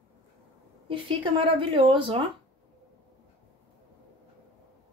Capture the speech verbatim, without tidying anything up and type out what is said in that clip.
E fica maravilhoso, ó.